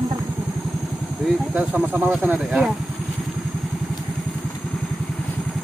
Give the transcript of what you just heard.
Jadi kita sama-sama ke sana deh ya. Iya.